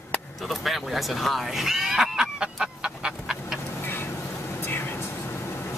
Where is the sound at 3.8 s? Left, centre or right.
Left.